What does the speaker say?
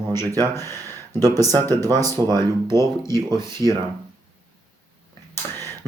Життя дописати два слова: любов і офіра.